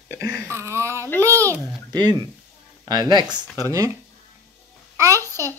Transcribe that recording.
Amin. Bin. Alex പറഞ്ഞേ.